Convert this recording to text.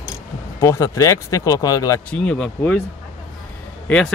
Porta-trecos, tem que colocar uma latinha, alguma coisa. Essa